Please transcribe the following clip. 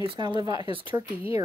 He's going to live out his turkey year.